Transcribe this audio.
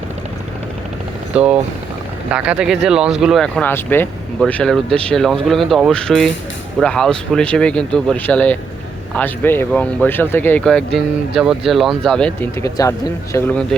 তো ঢাকা থেকে যে লঞ্চগুলো এখন আসবে বরিশালের উদ্দেশ্যে, লঞ্চগুলো কিন্তু অবশ্যই পুরো হাউসফুল হিসেবেই কিন্তু বরিশালে আসবে। এবং বরিশাল থেকে এই কয়েকদিন যাবৎ যে লঞ্চ যাবে 3 থেকে 4 দিন, সেগুলো কিন্তু।